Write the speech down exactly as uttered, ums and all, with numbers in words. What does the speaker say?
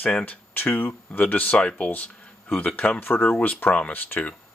Sent to the disciples who the Comforter was promised to.